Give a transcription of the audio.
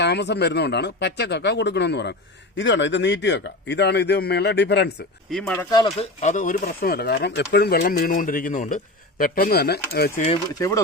താമസം വരുന്നതുകൊണ്ടാണ് പച്ചക്കക്ക കൊടുക്കണമെന്ന് പറയുന്നത്. ഇത് കണ്ടോ, ഇത് നീറ്റ് കക്ക. ഇതാണ് ഇത് തമ്മിലുള്ള ഡിഫറൻസ്. ഈ മഴക്കാലത്ത് അത് ഒരു പ്രശ്നമല്ല, കാരണം എപ്പോഴും വെള്ളം വീണുകൊണ്ടിരിക്കുന്നതുകൊണ്ട് പെട്ടെന്ന് തന്നെ ചെവിട്.